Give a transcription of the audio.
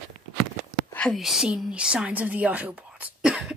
Have you seen any signs of the Autobots?